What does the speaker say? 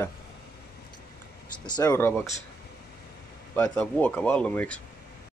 Sitten seuraavaksi laitetaan vuoka valmiiksi.